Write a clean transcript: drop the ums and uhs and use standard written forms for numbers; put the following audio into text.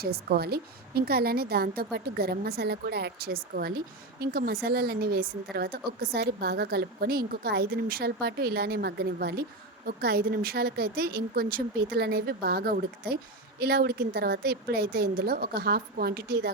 చేసుకోవాలి. ఇంకా అలానే దాంతోపాటు గరం మసాలా కూడా యాడ్ చేసుకోవాలి. ఇంకా మసాలాలన్నీ వేసిన తర్వాత ఒక్కసారి బాగా కలుపుకొని ఇంకొక 5 నిమిషాల పాటు ఇలానే మగ్గనివ్వాలి. ఒక 5 నిమిషాలకైతే ఇంకొంచెం పీతలు అనేవి బాగా ఉడుకుతాయి. ఇలా ఉడికిన తర్వాత ఇప్పుడైతే ఇందులో ఒక హాఫ్ క్వాంటిటీ దాకా.